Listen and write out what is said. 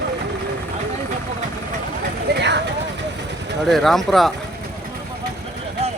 ನೋಡಿ, ರಾಂಪುರ.